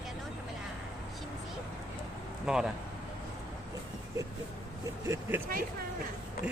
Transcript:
กาโน่ธรรมดา ชิมสิ รอดอ่ะ ใช่ค่ะ